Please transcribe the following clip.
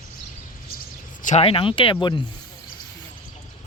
ฉายหนังแก้บน